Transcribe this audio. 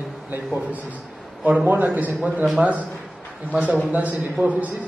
La hipófisis. Hormona que se encuentra en más abundancia en la hipófisis.